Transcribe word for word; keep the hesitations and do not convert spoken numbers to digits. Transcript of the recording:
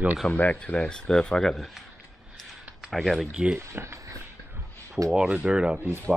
Gonna come back to that stuff. I gotta, I gotta get, pull all the dirt out these boxes.